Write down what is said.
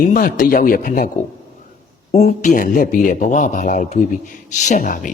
မတယောက်ရဲ့ဖိနပ်ကိုဦးပြန်လက်ပြီးတဲ့ဘဝပါလာကိုတွေးပြီးရှက်လာပြီ။